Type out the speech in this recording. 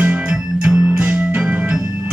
(no speech)